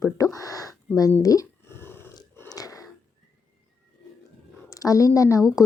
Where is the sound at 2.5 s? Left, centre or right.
Left.